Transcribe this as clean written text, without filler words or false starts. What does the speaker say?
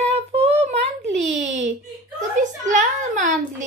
Bravo, Mandli. Du bist klar, Mandli.